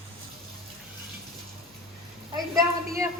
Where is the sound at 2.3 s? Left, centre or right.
Centre.